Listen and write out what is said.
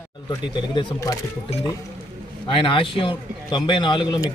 తోటి తెలుగుదేశం పార్టీ పుట్టింది. ఆయన ఆశయం 94లో మీకు.